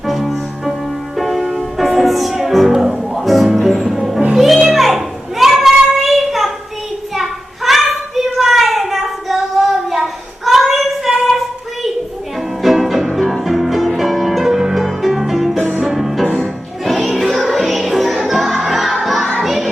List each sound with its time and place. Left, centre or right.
0.1 s music: centre
4.7 s child singing: centre
7.2 s a sound: centre
12.6 s music: centre